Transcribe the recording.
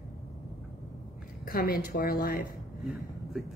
Come into our life. Yeah.